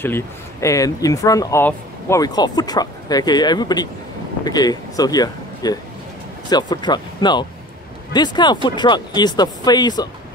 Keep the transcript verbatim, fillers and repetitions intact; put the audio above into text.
Actually, and in front of what we call a food truck. Okay, everybody. Okay, so here, here, see a food truck. Now, this kind of food truck is the face.